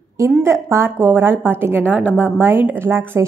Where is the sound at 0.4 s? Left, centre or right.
Right.